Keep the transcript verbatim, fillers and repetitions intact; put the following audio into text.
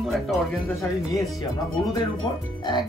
একটা অর্গেনজা শাড়ি নিয়ে এসেছি আমরা হলুদের উপর। এক।